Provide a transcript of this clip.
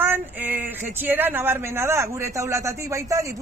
Jaitsiera nabarmena da, gure taulatatik baita.